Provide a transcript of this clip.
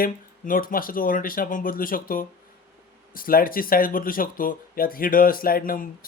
Notes मास्टरचं orientation आपण बदलू शकतो, स्लाईडची साईज बदलू शकतो. यात हेडर, स्लाईड.